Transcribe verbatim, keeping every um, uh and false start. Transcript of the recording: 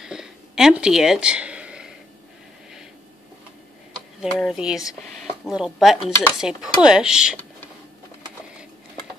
Empty it. There are these little buttons that say push.